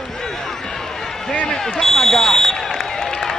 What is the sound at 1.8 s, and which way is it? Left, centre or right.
Fire alarm, centre.